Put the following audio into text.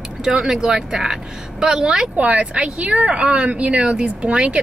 Don't neglect that. But likewise, I hear, you know, these blanket